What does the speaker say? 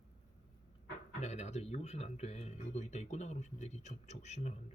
내 아들 이 옷은 안 돼. 이거 너 이따 입고 나갈 옷인데 이게 적시면 안 돼.